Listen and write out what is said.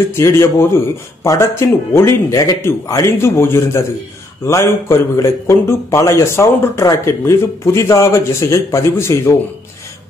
தேடியபோது படத்தின் ஒளி நெகட்டிவ் அழிந்து போயிருந்தது. லைவ் கருவிகளைக் கொண்டு பழைய சவுண்ட் டிராக்கின் மீது புதிதாக இசையை பதிவு செய்தோம்.